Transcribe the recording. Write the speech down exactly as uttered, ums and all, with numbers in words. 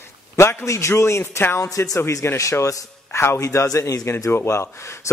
Luckily, Julian's talented, so he's gonna show us how he does it, and he's gonna do it well. So.